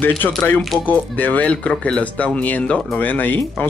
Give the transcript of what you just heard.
De hecho trae un poco de velcro que la está uniendo, ¿lo ven ahí? Vamos